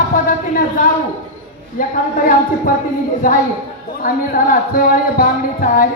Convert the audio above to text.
पद्धतीने जाऊ, एखादी तरी आमची प्रतिनिधी जाईल, आम्ही त्याला चोळी बांगडीचा आहे.